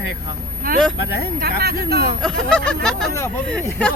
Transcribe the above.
ให้เขาบัดนี้กลับขึ้นเมือง บ่มี